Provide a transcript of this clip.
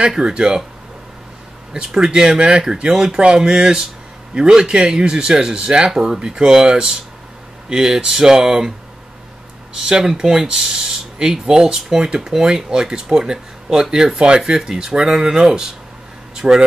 Accurate though. It's pretty damn accurate. The only problem is you really can't use this as a zapper because it's 7.8 volts point to point, like it's putting it, well, here 550. It's right on the nose. It's right.